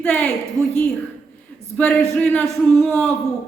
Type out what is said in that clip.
Дітей твоїх, збережи нашу мову.